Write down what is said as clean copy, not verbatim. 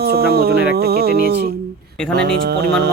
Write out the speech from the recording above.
100 গ্রাম ওজনের একটা কেটে নিয়েছি। এখানে নিয়েছি পরিমাণ।